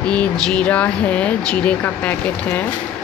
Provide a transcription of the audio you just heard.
ये जीरा है, जीरे का पैकेट है।